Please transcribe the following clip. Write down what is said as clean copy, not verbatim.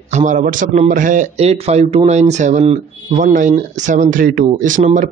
हमारा WhatsApp number है 8529719732। इस नंबर।